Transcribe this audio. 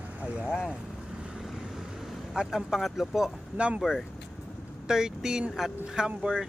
Ayan. At ang pangatlo po, number 13 at number